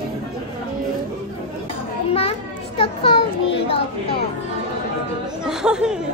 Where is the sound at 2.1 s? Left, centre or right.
Centre.